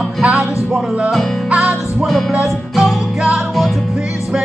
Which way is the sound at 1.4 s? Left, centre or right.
Centre.